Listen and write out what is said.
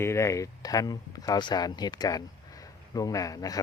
ได้ทันข่าวสารเหตุการณ์ ล่วงหน้านะครับ